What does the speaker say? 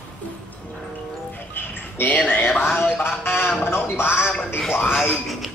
Nghe nè ba ơi, ba nói đi ba, ba bị hoài.